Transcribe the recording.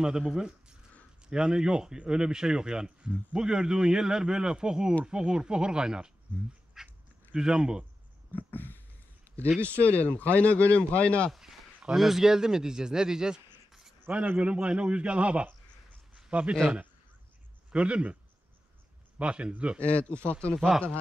Bugün. Yani yok, öyle bir şey yok yani. Bu gördüğün yerler böyle fokur fokur fokur kaynar. Düzen bu. Bir de biz söyleyelim. Kayna gölüm kayna. Kayna. Uyuz geldi mi diyeceğiz. Ne diyeceğiz? Kayna gölüm kayna uyuz gel, ha bak. Bak bir tane. Gördün mü? Bak şimdi dur. Evet, ufaktan ufaktan.